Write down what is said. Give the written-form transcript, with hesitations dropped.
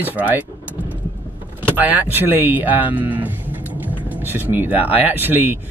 Right, I actually, let's just mute that. I actually